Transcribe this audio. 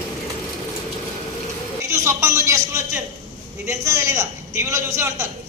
బైజూస్ ఒప్పందం చేసుకుని వచ్చారు. మీకు తెలుసా తెలీదా? టీవీలో చూసే ఉంటారు.